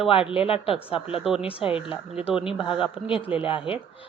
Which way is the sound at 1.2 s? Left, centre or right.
Centre.